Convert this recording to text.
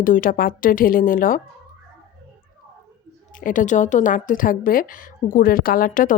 দুইটা পাত্রে ঢেলে নিল। এটা যত নাড়তে থাকবে গুড়ের কালারটা।